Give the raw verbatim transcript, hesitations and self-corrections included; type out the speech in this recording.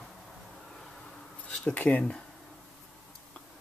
Stuck in.